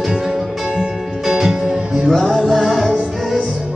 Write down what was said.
Here I lies this.